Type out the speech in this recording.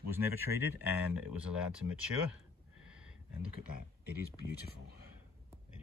Was never treated and it was allowed to mature. And look at that, it is beautiful. It